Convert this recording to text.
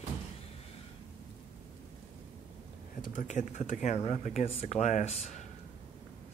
Had to put the camera up against the glass.